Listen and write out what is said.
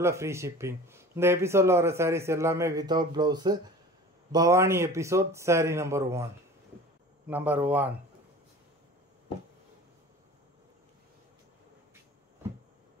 Free shipping. இந்த எபிசோடில் வர சாரீஸ் எல்லாமே without blouse. Bhavani episode saree number 1. Number 1.